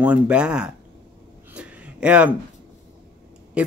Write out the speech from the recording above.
One bat. And if